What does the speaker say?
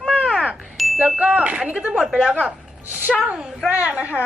มากๆ แล้วก็อันนี้ก็จะหมดไปแล้วกับช่องแรกนะคะ